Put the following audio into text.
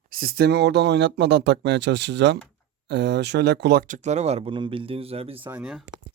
Sistemi oradan oynatmadan takmaya çalışacağım. Şöyle kulakçıkları var bunun bildiğiniz üzere, bir saniye.